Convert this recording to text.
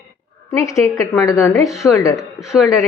Next ಹೇಗೆ cut ಮಾಡೋದು ಅಂದರೆ ಶೋಲ್ಡರ್.